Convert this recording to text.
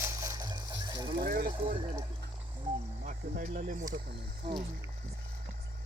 कमरेएवढं cover झालं ते. मागच्या साईडला लय मोठं पण आहे. हो.